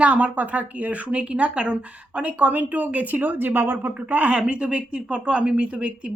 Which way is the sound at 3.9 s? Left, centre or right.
Right.